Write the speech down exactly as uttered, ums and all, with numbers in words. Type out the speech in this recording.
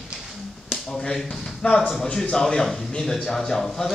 OK，那怎么去找两平面的夹角？它在